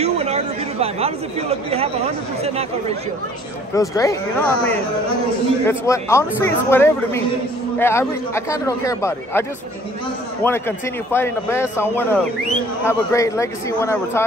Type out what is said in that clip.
You and Artur Beterbiev, how does it feel like we have 100% knockout ratio? Feels great, you know. I mean, it's what honestly, it's whatever to me. I kind of don't care about it. I just want to continue fighting the best. I want to have a great legacy when I retire.